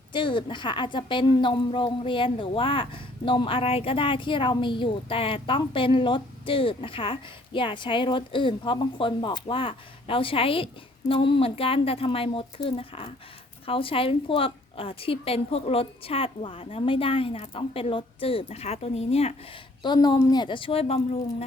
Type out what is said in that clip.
จืดนะคะ อาจจะเป็นนมโรงเรียนหรือว่านมอะไรก็ได้ที่เรามีอยู่แต่ต้องเป็นรสจืดนะคะ อย่าใช้รสอื่น เพราะบางคนบอกว่าเราใช้นมเหมือนกันแต่ทำไมมดขึ้นนะคะ เขาใช้เป็นพวกที่เป็นพวกรสชาติหวานนะไม่ได้นะ ต้องเป็นรสจืดนะคะ ตัวนี้เนี่ยตัวนมเนี่ยจะช่วยบำรุงนะ